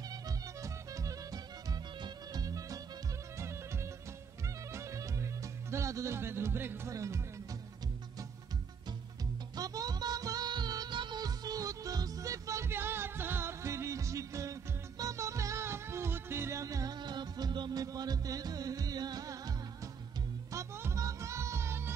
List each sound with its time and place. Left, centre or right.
0.1 s music: right
2.0 s music: right
2.4 s music: right
3.3 s music: right
6.9 s speech: right
9.6 s music: right
17.8 s music: right
20.5 s music: right